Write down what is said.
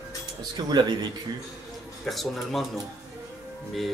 Est-ce que vous l'avez vécu? Personnellement, non. Mais